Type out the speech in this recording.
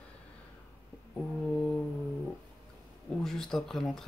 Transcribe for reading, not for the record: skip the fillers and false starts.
و juste après.